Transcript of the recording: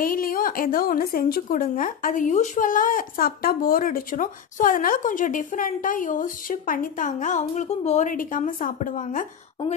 டெய்லியும் ஏதோ ஒன்று செஞ்சு கொடுங்க. அது யூஸ்வலாக சாப்பிட்டா போர் அடிச்சிடும். ஸோ அதனால் கொஞ்சம் டிஃப்ரெண்ட்டாக யோசித்து பண்ணித்தாங்க. அவங்களுக்கும் போர் அடிக்காமல் சாப்பிடுவாங்க. உங்களுக்கு.